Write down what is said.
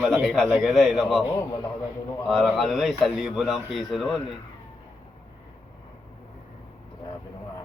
Malaking halaga na eh, no po? Oo, malaki na nung Parang ano na, 1,000 ng piso noon eh. Grabe nung.